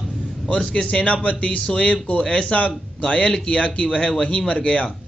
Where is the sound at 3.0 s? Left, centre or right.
Left.